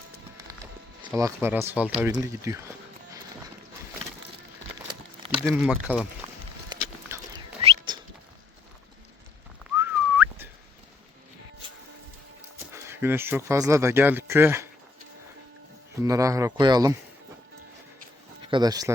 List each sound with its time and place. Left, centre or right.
0.4 s clip-clop: centre
1.2 s speech: centre
5.5 s speech: centre
6.7 s a sound: centre
7.6 s bird: right
9.7 s whistling: centre
12.7 s speech: centre
16.0 s speech: centre
18.4 s speech: centre